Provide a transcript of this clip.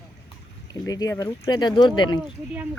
বেডি আবার উপরে দৌড় দেয় নাকি?